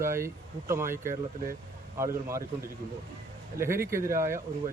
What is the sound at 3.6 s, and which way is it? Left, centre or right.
Speech, centre.